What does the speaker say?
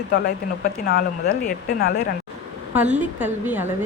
1934 முதல் 8/4 2. பள்ளி கல்வி அளவை.